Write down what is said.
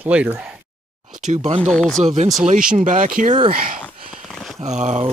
later. Two bundles of insulation back here.